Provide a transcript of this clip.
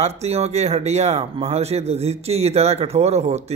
भारतीयों की हड्डियां महर्षि दधीचि की तरह कठोर होती।